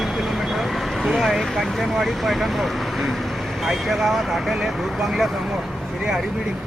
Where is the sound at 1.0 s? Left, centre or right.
Centre.